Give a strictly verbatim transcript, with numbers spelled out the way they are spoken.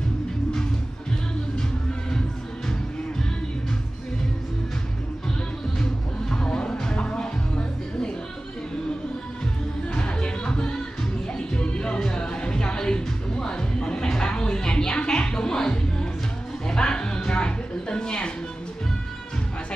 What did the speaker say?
Ủa, nó chỉnh liền lập tức. Phải là cho em thấp giá thị trường chứ không em mới cho nó đi. Đúng rồi. Còn cái này ba mươi ngàn giá khác. Đúng rồi. Đẹp á. Rồi cứ tự tin nha. Rồi.